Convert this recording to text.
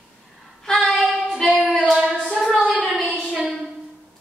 Hi, today we will learn several Indonesian.